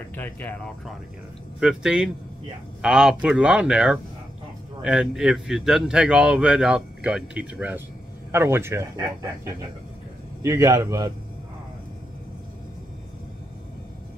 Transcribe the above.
Take that. I'll try to get it. 15? Yeah. I'll put it on there. Pump three. And if it doesn't take all of it, I'll go ahead and keep the rest. I don't want you to have to walk back in there. You got it, bud.